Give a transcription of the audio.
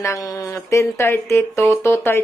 Ng 10:30 to 2:30.